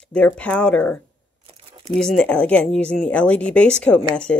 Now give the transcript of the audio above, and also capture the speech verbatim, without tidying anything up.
their powder using the, again, using the L E D base coat method.